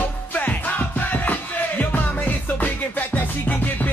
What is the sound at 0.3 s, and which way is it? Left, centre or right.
Music, left.